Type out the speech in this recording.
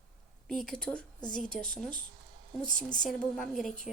Bir iki tur hızlı gidiyorsunuz. Umut, şimdi seni bulmam gerekiyor.